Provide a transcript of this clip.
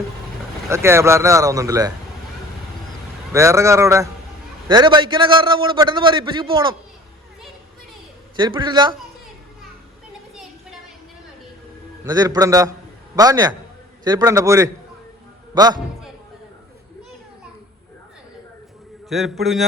അത് കേബിളാറിന്റെ കാറാവുന്നുണ്ടല്ലേ? വേറെ കാർ എവിടെ? വേറെ ബൈക്കിനെ കാറിനാ പോണ്. പെട്ടെന്ന് പറയും, ഇപ്പച്ചക്ക് പോണം. ചെരുപ്പിട്ടില്ല. എന്നാ ചെരുപ്പിടണ്ട. ബാ അന്യ, ചെരുപ്പിടണ്ട, പോര് ബാ. ചെരുപ്പിടു.